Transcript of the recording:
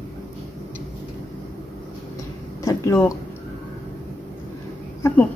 Thịt luộc. Gắp một.